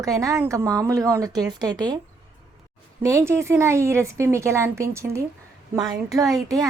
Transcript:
ఇంకా మామూలుగా ఉండే టేస్ట్ అయితే. నేను చేసిన ఈ రెసిపీ మీకు ఎలా అనిపించింది? మా ఇంట్లో అయితే.